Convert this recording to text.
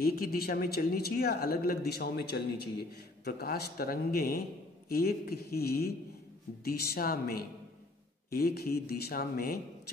एक ही दिशा में चलनी चाहिए या अलग अलग दिशाओं में चलनी चाहिए? प्रकाश तरंगें एक ही दिशा में।